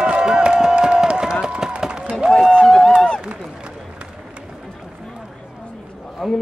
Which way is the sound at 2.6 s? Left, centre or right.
Centre.